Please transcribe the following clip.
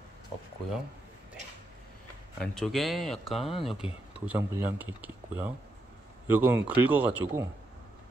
없고요. 네. 안쪽에 약간 여기 도장 불량기 있고요. 이건 긁어가지고.